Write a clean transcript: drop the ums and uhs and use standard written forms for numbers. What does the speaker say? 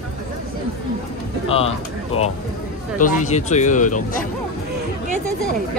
啊，哦，都是一些罪恶的东西。因为在这里。